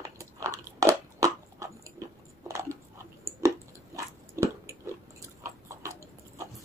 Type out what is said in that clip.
(no speech)